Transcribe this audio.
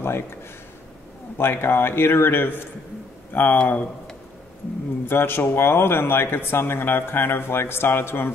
Like iterative virtual world, and like it's something that I've kind of like started to